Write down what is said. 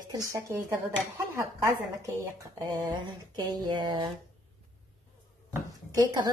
الكرشه كيقردها بحال هكا، زعما كيكرد.